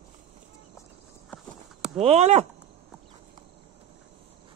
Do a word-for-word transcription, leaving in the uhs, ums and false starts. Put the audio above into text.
Ball.